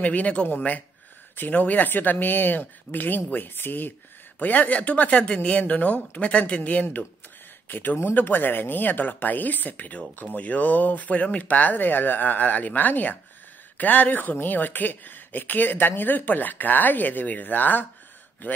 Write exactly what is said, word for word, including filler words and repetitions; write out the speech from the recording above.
Me vine con un mes. Si no hubiera sido también bilingüe, sí. Pues ya, ya tú me estás entendiendo, ¿no? Tú me estás entendiendo. Que todo el mundo puede venir a todos los países, pero como yo fueron mis padres a, a- a Alemania. Claro, hijo mío, es que, es que da miedo ir por las calles, de verdad.